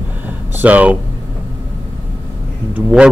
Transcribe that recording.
So war.